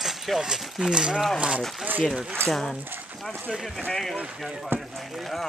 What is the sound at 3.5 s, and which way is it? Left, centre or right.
Speech, centre.